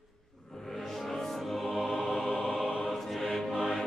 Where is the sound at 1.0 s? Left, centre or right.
Centre.